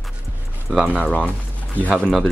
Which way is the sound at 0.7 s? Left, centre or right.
Centre.